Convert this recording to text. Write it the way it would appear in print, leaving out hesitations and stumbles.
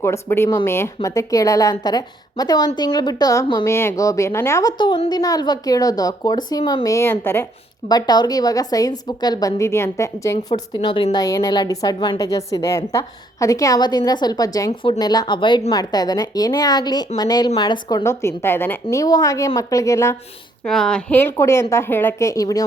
ಕೊಡಿಸ್ಬಿಡಿ mummy, ಮತ್ತೆ ಕೇಳಲ್ಲ ಅಂತಾರೆ. ಮತ್ತು ಒಂದು ತಿಂಗಳು ಬಿಟ್ಟು ಮಮ್ಮಿ ಗೋಬಿ, ನಾನು ಯಾವತ್ತೂ ಒಂದಿನ ಅಲ್ವಾ ಕೇಳೋದು, ಕೊಡಿಸಿ ಮಮ್ಮಿ ಅಂತಾರೆ. ಬಟ್ ಅವ್ರಿಗೆ ಇವಾಗ ಸೈನ್ಸ್ ಬುಕ್ಕಲ್ಲಿ ಬಂದಿದೆಯಂತೆ ಜಂಕ್ ಫುಡ್ಸ್ ತಿನ್ನೋದ್ರಿಂದ ಏನೆಲ್ಲ ಡಿಸ್ಅಡ್ವಾಂಟೇಜಸ್ ಇದೆ ಅಂತ. ಅದಕ್ಕೆ ಆವತ್ತಿಂದ ಸ್ವಲ್ಪ ಜಂಕ್ ಫುಡ್ನೆಲ್ಲ ಅವಾಯ್ಡ್ ಮಾಡ್ತಾ ಇದ್ದಾನೆ. ಏನೇ ಆಗಲಿ ಮನೆಯಲ್ಲಿ ಮಾಡಿಸ್ಕೊಂಡು ತಿಂತಾ ಇದ್ದಾನೆ. ನೀವು ಹಾಗೆ ಮಕ್ಕಳಿಗೆಲ್ಲ ಹೇಳ್ಕೊಡಿ ಅಂತ ಹೇಳೋಕ್ಕೆ ಈ ವಿಡಿಯೋ.